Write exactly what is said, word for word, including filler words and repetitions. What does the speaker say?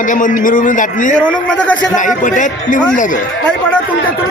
आमच्या मिरवणूक जात नाही. मिरवणूकमध्ये कसे जाणार तुम्ही? नाही पटत, निघून जातो. नाही पडत तुमच्या तुम्ही.